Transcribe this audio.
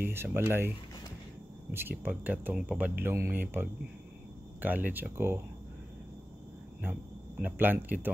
Sa balay, miski pagkatong pabadlong mi pag college ako na plant gito.